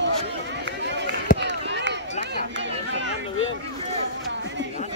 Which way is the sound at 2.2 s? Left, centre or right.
Right.